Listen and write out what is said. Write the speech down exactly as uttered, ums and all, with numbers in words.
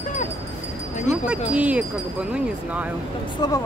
Ну, Они пока такие, как бы, ну, не знаю. Там слабовато.